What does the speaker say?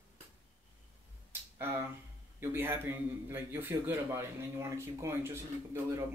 You'll be happy and like you'll feel good about it, and then you want to keep going just so you can build it up.